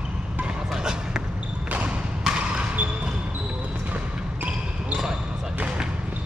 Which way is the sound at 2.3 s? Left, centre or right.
Right.